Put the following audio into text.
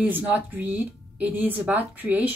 It is not greed, it is about creation.